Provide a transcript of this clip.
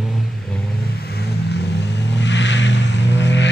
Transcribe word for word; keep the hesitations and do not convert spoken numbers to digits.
(no speech)